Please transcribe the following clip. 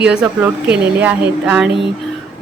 Videos upload केलेले आहेत आणि.